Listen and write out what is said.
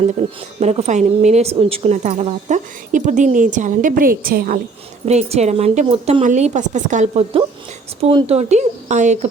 అందుకని మరొక 5 మినిట్స్ ఉంచుకున్న తర్వాత ఇప్పుడు దీన్ని ఏం చేయాలంటే బ్రేక్ చేయాలి. బ్రేక్ చేయడం అంటే మొత్తం మళ్ళీ పసపస కలిపొద్దు, స్పూన్ తోటి ఆ యొక్క.